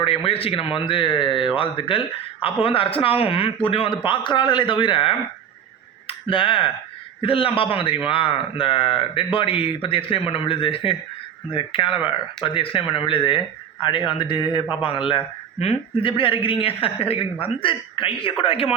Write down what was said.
முயற்சிக்கு நம்ம வந்து வாழ்த்துக்கள். அப்போ வந்து அர்ச்சனாவும் பூர்ணிமா வந்து பார்க்குற ஆளுகளே தவிர இந்த இதெல்லாம் பார்ப்பாங்க தெரியுமா, இந்த டெட் பாடி பற்றி எக்ஸ்பிளைன் பண்ண பொழுது, இந்த கேனவர் பற்றி எக்ஸ்பிளைன் பண்ண பொழுது அப்படியே வந்துட்டு பார்ப்பாங்கல்ல, இது எப்படி அரைக்கிறீங்க அரைக்கிறீங்க, வந்து கையை கூட வைக்க.